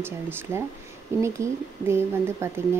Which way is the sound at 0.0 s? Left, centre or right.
Centre.